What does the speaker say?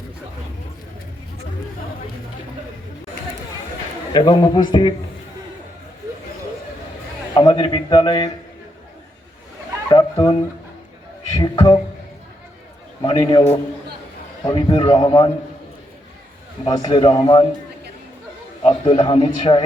এবং উপস্থিত আমাদের বিদ্যালয়ের প্রাক্তন শিক্ষক মাননীয় হবিবুর রহমান, বাসলে রহমান, আব্দুল হামিদ সাহেব।